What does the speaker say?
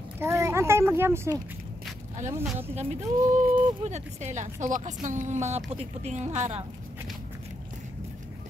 Saan tayo magyamsi? Alam mo, nakarating kami doon, Ate Stella. Sa wakas ng mga puting-puting harang.